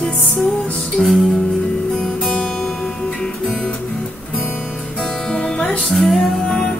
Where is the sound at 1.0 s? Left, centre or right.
Left.